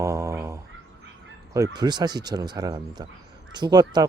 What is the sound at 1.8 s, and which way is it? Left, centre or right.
Speech, centre.